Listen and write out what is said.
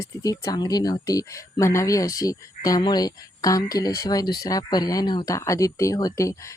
परिस्थिती चांगली नव्हती म्हणावी अशी. त्यामुळे काम केल्याशिवाय दुसरा पर्याय नव्हता. आधी ते होते.